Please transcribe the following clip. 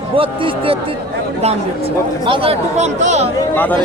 32-33 দাম দিচ্ছে। বাজার একটু কম তো। বাজারে।